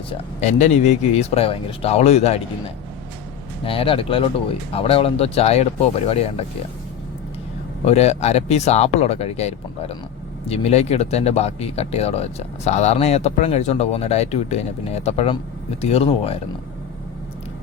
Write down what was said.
എന്റെ നിവിയക്ക് ഈ സ്പ്രേ ഭയങ്കര ഇഷ്ടം. അവളും ഇതാ അടിക്കുന്നത്. നേരെ അടുക്കളയിലോട്ട് പോയി. അവിടെ അവളെന്തോ ചായ എടുപ്പോ പരിപാടി വേണ്ടൊക്കെയാണ്. ഒരു അര പീസ് ആപ്പിൾ അവിടെ കഴിക്കാതിരിപ്പുണ്ടായിരുന്നു. ജിമ്മിലേക്ക് എടുത്തതിന്റെ ബാക്കി കട്ട് ചെയ്തവിടെ വെച്ചാൽ. സാധാരണ ഏത്തപ്പഴം കഴിച്ചുകൊണ്ടാണ് പോകുന്നത്. ഡയറ്റ് വിട്ട് കഴിഞ്ഞാൽ പിന്നെ ഏത്തപ്പഴം തീർന്നു പോയായിരുന്നു.